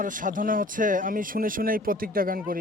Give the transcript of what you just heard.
সাধনা হচ্ছে আমি শুনে শুনেই প্রত্যেকটা গান করি।